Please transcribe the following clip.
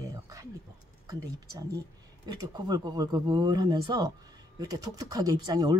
칼리버. 근데 잎장이 이렇게 고불고불고불 하면서 이렇게 독특하게 잎장이.